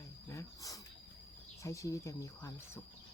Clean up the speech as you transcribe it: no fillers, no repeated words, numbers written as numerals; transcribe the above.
นะ ใช้ชีวิตอย่างมีความสุข